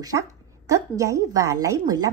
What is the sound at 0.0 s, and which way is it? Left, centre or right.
Speech, centre.